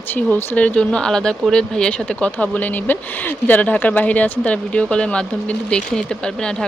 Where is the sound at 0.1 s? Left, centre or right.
Left.